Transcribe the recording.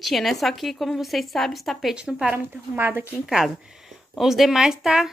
Né? Só que, como vocês sabem, os tapetes não param muito arrumado aqui em casa. Os demais tá.